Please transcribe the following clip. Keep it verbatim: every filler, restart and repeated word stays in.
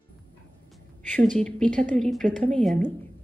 সুজির পিঠা তৈরি প্রথমেই আমি